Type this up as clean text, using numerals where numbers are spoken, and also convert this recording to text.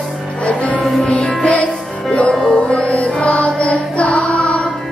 En doe mie Chris, je ogen van de.